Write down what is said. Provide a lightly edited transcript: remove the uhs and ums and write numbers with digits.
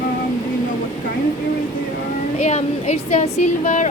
Do you know what kind of earrings they are? Yeah, it's a silver.